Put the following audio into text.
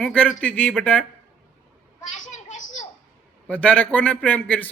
શું કરતી હતી બેટા? વધારે કોને પ્રેમ કરશો?